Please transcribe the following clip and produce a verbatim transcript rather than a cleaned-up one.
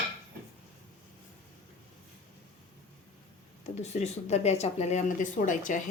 तर दुसरीसुद्धा बॅच आपल्याला यामध्ये सोडायची आहे.